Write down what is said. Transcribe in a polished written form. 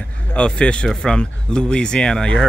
Official from Louisiana. You heard?